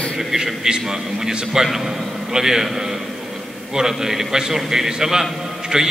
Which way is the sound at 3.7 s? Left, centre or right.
Centre.